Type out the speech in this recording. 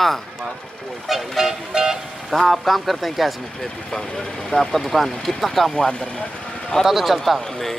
हाँ। कहाँ आप काम करते हैं क्या इसमें? दुकान। तो आपका दुकान है, कितना काम हुआ अंदर में? पता तो चलता हो। नहीं।